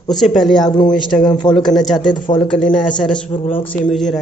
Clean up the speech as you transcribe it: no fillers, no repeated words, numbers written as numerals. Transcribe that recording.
उससे पहले आप लोग इंस्टाग्राम फॉलो करना चाहते हैं तो फॉलो कर लेना, SRS blog से मुझे।